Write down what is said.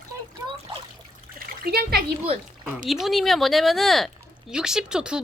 그냥 딱 2분. 2분이면 뭐냐면은 60초 두.